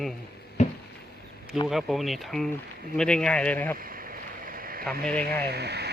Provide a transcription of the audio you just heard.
ดูครับผมนี่ทำไม่ได้ง่ายเลยนะครับ ทำไม่ได้ง่ายเลย